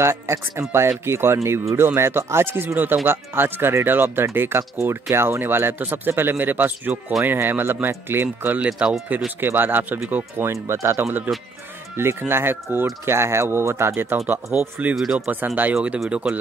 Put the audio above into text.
X empire की एक और नई वीडियो में। तो आज की इस वीडियो में बताऊंगा आज का riddle of the day का कोड क्या होने वाला है। तो सबसे पहले मेरे पास जो कॉइन है मतलब मैं क्लेम कर लेता हूँ, फिर उसके बाद आप सभी को कॉइन बताता हूँ, मतलब जो लिखना है कोड क्या है वो बता देता हूँ। तो होपफुली वीडियो पसंद आई होगी तो वीडियो को।